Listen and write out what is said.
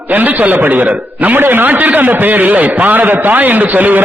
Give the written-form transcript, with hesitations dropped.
என்று சொல்லப்படுகிறது. நம்முடைய நாட்டிற்கு அந்த பெயர் இல்லை, பாரத தாய் என்று சொல்லுகிறோம்.